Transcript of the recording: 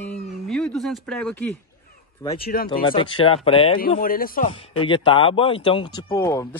Tem 1.200 pregos aqui. Tu vai tirando. Então vai ter que tirar prego. Tem uma orelha só. Erguer tábua, então, tipo, deixa